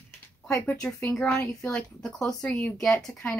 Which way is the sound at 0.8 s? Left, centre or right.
Centre.